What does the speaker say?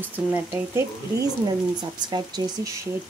చూస్తున్నట్టయితే ప్లీజ్ నన్ను సబ్స్క్రైబ్ చేసి షేర్.